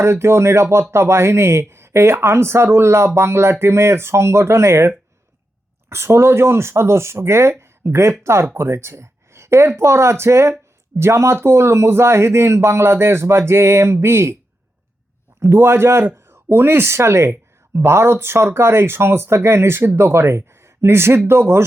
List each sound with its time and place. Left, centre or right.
0.0 s speech: right
5.9 s speech: right
7.6 s a sound: right
8.2 s speech: right
15.4 s speech: right